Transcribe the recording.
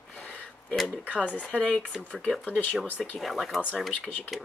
And it causes headaches and forgetfulness. You almost think you got like Alzheimer's because you can't